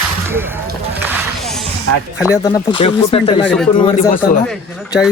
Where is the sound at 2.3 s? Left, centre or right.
Centre.